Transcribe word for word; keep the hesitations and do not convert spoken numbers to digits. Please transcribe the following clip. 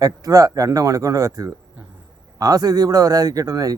എത്ര രണ്ട് മണിക്കൂർ കത്തിയത്. ആ സ്ഥിതി ഇവിടെ വരാതിരിക്കട്ടെ.